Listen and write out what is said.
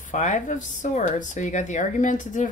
Five of Swords. So you got the argumentative